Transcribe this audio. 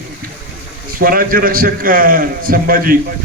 स्वराज्य रक्षक संभाजी.